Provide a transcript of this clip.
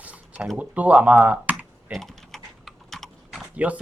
자, 이것도 아마 예, 띄어쓰기.